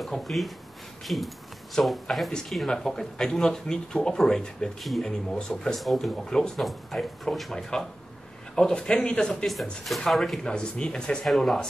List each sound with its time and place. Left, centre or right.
0.0 s speech: centre
8.5 s speech: centre
10.4 s speech: centre